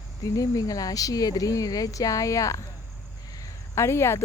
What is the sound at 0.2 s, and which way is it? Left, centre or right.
Speech, left.